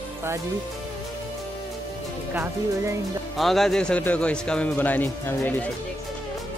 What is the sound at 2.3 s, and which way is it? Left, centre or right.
Speech, centre.